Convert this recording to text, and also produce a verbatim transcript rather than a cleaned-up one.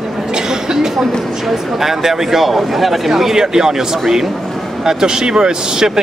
And there we go. You have it immediately on your screen. Uh, Toshiba is shipping.